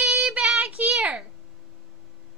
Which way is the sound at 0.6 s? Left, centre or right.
Right.